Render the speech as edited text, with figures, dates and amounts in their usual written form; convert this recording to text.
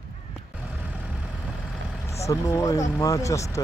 Snow in Manchester.